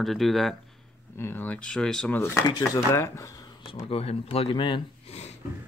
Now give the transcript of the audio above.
To do that, and I'd like to show you some of the features of that. So I'll go ahead and plug him in.